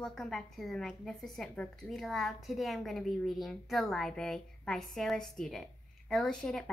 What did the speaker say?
Welcome back to the Magnificent Books Read Aloud. Today I'm going to be reading The Library by Sarah Studart, illustrated by